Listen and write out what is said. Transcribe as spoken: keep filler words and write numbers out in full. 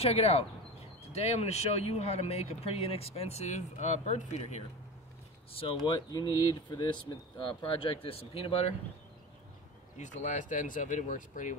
Check it out. Today I'm going to show you how to make a pretty inexpensive uh, bird feeder here. So what you need for this uh, project is some peanut butter. Use the last ends of it, it works pretty